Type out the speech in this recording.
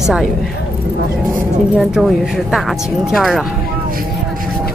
下雨，今天终于是大晴天啊！